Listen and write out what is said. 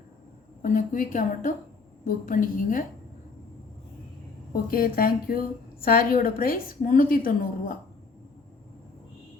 கொஞ்சம் குயிக்காக மட்டும் புக் பண்ணிக்கிங்க. Okay, thank you. சாரியோட ப்ரைஸ் 390 ரூபா.